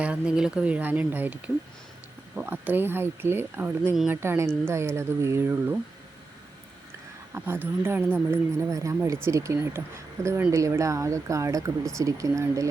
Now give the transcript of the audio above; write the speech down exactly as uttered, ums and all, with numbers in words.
വേറെ എന്തെങ്കിലുമൊക്കെ വീഴാനുണ്ടായിരിക്കും. അപ്പോൾ അത്രയും ഹൈറ്റിൽ അവിടെ നിന്ന് ഇങ്ങോട്ടാണ് എന്തായാലും അത് വീഴുള്ളൂ. അപ്പോൾ അതുകൊണ്ടാണ് നമ്മളിങ്ങനെ വരാൻ മടിച്ചിരിക്കുന്നത് കേട്ടോ. അത് കണ്ടില്ലേ, ഇവിടെ ആകെ കാടൊക്കെ പിടിച്ചിരിക്കുന്നത് കണ്ടില്ലേ.